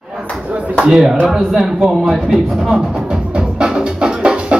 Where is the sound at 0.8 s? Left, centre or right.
Centre.